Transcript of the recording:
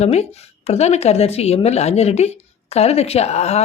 ಪ್ರಧಾನ ಕಾರ್ಯದರ್ಶಿ ML Anjareddy, ಕಾರ್ಯಾಧ್ಯಕ್ಷ.